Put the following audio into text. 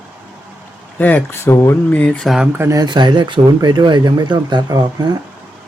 เลข0มี3คะแนนใส่เลข0ไปด้วยยังไม่ต้องตัดออกนะ